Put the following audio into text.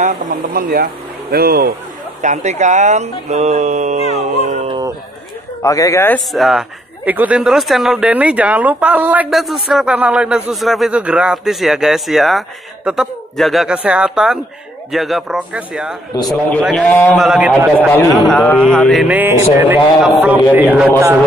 Teman-teman ya. Tuh, cantik kan? Tuh. Oke guys, ikutin terus channel Denny. Jangan lupa like dan subscribe, karena like dan subscribe itu gratis ya guys ya. Tetap jaga kesehatan, jaga prokes ya. Selanjutnya ada Bali dari hari ini SMK PGRI 2 Pasuruan.